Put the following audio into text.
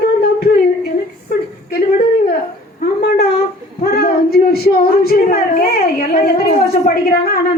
Doctor எனக்கு கேள்விப்படுறீங்க. ஆமாண்டா. 5 வருஷம் 6 வருஷம். ஆச்சரியமா இருக்கே. எல்லாம் எத்தனை வருஷம் படிக்கிறாங்க, ஆனா.